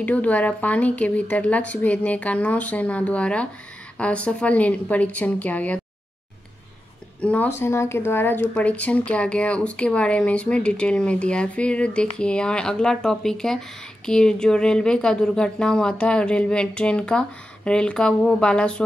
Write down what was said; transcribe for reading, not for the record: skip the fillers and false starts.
द्वारा पानी के भीतर लक्ष्य भेदने का नौसेना द्वारा सफल परीक्षण किया गया। नौसेना के द्वारा जो परीक्षण किया गया उसके बारे में इसमें डिटेल में दिया है। फिर देखिए यहाँ अगला टॉपिक है कि जो रेलवे का दुर्घटना हुआ था, रेलवे ट्रेन का, रेल का, वो बालासोर।